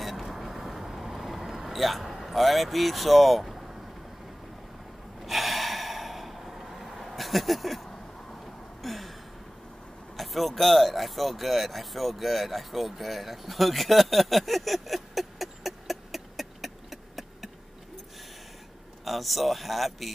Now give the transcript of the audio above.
Yeah. All right, my peeps. So I feel good. I feel good. I feel good. I feel good. I feel good. I'm so happy.